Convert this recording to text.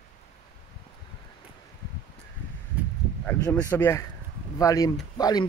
Także my sobie walim.